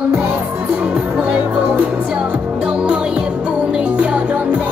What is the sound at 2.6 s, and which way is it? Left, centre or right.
Music, centre.